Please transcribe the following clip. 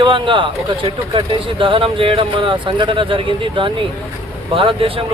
ఒక చెట్టు కట్టేసి దహనం చేయడం మన సంఘటన జరిగింది. దాన్ని భారతదేశంలో.